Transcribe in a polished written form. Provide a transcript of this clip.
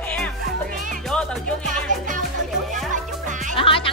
Vô từ trước nghe. Thôi.